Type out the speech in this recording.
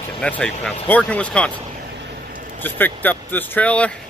That's how you pronounce it. Horicon, Wisconsin. Just picked up this trailer.